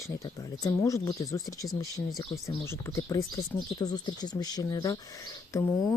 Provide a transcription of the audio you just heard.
І так далі. Це можуть бути зустрічі з мужчиною з якоюсь, це можуть бути пристрасні які-то зустрічі з мужчиною. Да? Тому.